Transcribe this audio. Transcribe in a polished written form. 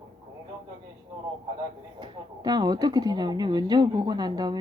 긍정적인 신호로 받아들이면서도 일단 어떻게 되냐면요. 면접을 보고 난 다음에.